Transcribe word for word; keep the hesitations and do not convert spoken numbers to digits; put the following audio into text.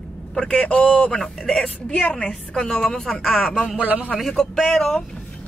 Porque, oh, bueno, es viernes cuando vamos a, a, vamos, volamos a México, pero